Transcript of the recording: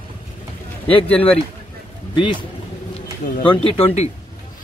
1 जनवरी 2020।